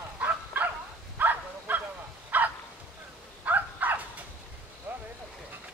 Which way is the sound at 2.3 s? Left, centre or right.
Right.